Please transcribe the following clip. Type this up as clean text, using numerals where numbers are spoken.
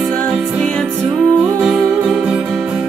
Sagt's dir zu.